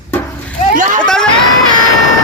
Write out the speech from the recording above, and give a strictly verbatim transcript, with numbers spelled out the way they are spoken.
Ito na!